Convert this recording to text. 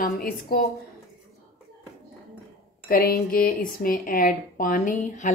हम इसको करेंगे इसमें ऐड पानी।